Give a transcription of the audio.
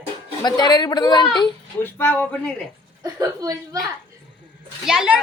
ಮತ್ತೆ ಯಾರ್ಯಾರಿಗೆ ಬಿಡ್ತದ ಆಂಟಿ? ಪುಷ್ಪ ಒಬ್ಬನಿಗ್ರಿ. ಪುಷ್ಪ. ಎಲ್ಲರೂ.